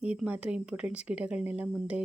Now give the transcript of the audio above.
ಇದು ಮಾತ್ರ ಇಂಪಾರ್ಟೆಂಟ್ಸ್ ಗಿಡಗಳನ್ನೆಲ್ಲ ಮುಂದೆ.